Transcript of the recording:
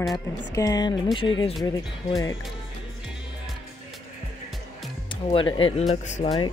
App and scan. Let me show you guys really quick what it looks like.